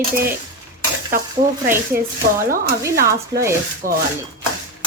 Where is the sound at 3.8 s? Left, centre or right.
Right.